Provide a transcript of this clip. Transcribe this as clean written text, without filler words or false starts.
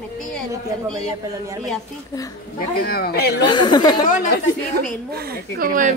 Metía y lo prendía y así. Ya quedaban. Pelona, sí, pelona. Como el